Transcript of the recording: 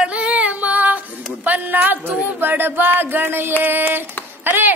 है माँ, पन्ना तू बड़ बागण ये। अरे।